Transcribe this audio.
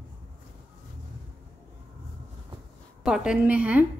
Cotton में है।